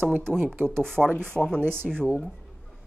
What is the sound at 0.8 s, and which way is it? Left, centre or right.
Speech, centre.